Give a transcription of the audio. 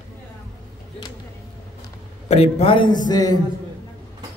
Prepárense.